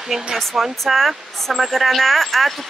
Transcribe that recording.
Piękne słońce z samego rana, a tu